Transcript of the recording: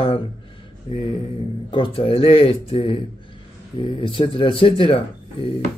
Costa del Este, etcétera, etcétera.